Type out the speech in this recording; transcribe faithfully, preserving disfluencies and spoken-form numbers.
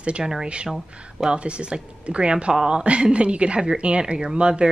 The generational wealth. This is like grandpa, and then you could have your aunt or your mother.